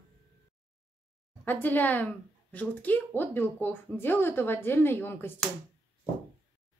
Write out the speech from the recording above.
Отделяем желтки от белков. Делаю это в отдельной емкости.